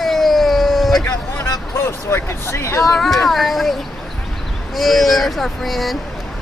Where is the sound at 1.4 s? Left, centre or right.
Left.